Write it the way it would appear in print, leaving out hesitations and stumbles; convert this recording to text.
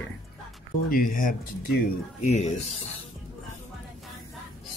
All you have to do is